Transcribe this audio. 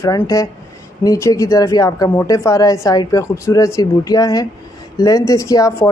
Front है, नीचे की तरफ ये आपका मोटिफ आ रहा है, साइड पे खूबसूरत सी बूटियां हैं। लेंथ इसकी आप।